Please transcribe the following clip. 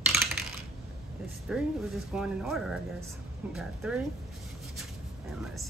It's three. We're just going in order, I guess. We got three. And let's